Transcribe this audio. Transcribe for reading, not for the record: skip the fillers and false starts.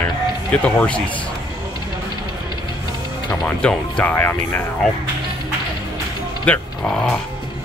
Get the horsies. Come on, don't die on me now. There. Ah.